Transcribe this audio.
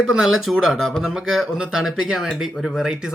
ഇപ്പൊ നല്ല ചൂടാട്ടോ. അപ്പൊ നമുക്ക് ഒന്ന് തണുപ്പിക്കാൻ വേണ്ടി ഒരു വെറൈറ്റി.